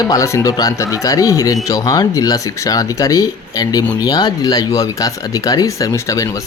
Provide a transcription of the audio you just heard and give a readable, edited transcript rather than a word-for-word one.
બાલાસિનોર પ્રાંત અધિકારી હિરેન ચૌહાણ, જિલ્લા શિક્ષણાધિકારી એનડી મુનિયા, જિલ્લા યુવા વિકાસ અધિકારી શર્મિષ્ઠાબેન.